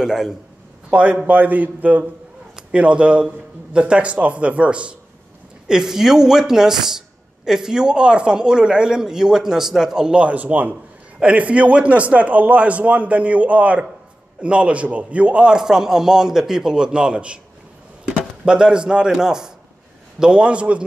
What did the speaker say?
Al-ilm by the text of the verse. If you witness, if you are from Ulul Ilm, you witness that Allah is one. And if you witness that Allah is one, then you are knowledgeable. You are from among the people with knowledge. But that is not enough. The ones with